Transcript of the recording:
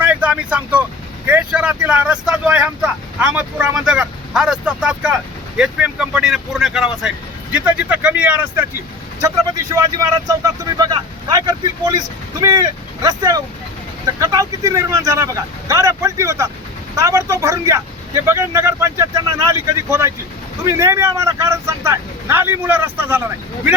एकदा आम्ही सांगतो, केज शहरातील हा रस्ता जो आहे आमचा अहमदपूर अहमदनगर, हा रस्ता तात्काळ HPM कंपनीने पूर्ण करावा साहेब. जिथं जिथं कमी आहे या रस्त्याची, छत्रपती शिवाजी महाराज चौकात तुम्ही बघा काय करतील पोलीस. तुम्ही रस्ते कटाव किती निर्माण झाला बघा, गाड्या पलटी होतात, ताबडतोब भरून घ्या. ते बघेल नगरपंचायत त्यांना नाली कधी खोदायची. तुम्ही नेहमी आम्हाला कारण सांगताय नालीमुळे रस्ता झाला नाही.